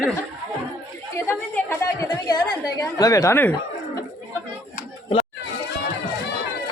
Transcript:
પેલા બેઠા ને.